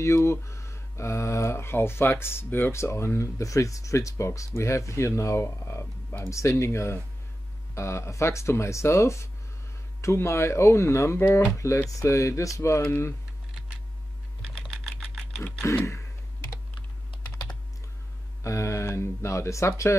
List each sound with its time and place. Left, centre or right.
0.0 s speech: left
14.5 s typing: centre
15.7 s speech: left
18.4 s speech: left